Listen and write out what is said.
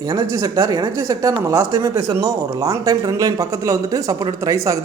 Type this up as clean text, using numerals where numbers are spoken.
Energy sector நம்ம last டைமே பேசியிருந்தோம். ஒரு long time trend line பக்கத்தில் வந்துட்டு சப்போர்ட் எடுத்து ரைஸ் ஆகுது.